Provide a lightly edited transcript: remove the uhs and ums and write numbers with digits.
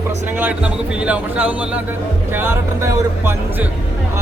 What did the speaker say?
പ്രശ്നങ്ങളായിട്ട് നമുക്ക് ഫീൽ ആവും. പക്ഷെ അതൊന്നുമല്ല, അതിന്റെ ക്യാരക്ടറിന്റെ ഒരു പഞ്ച്.